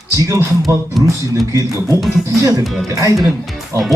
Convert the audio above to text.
지금 한번 부를 수 있는 기회, 목을 좀 푸셔야 될 것 같아요. 아이들은.